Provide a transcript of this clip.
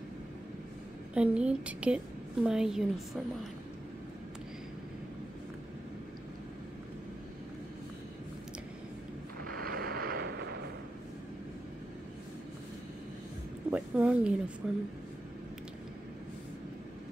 I need to get my uniform on. Wait, wrong uniform.